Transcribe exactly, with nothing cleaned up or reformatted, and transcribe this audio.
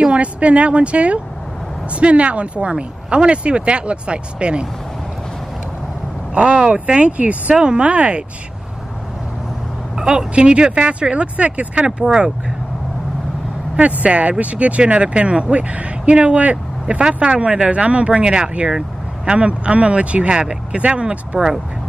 You wanna spin that one too? Spin that one for me. I wanna see what that looks like spinning. Oh, thank you so much. Oh, can you do it faster? It looks like it's kind of broke. That's sad. We should get you another pin one. Wait, you know what? If I find one of those, I'm gonna bring it out here. And I'm gonna, I'm gonna let you have it, 'cause that one looks broke.